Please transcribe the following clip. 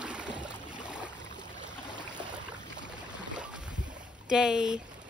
Day.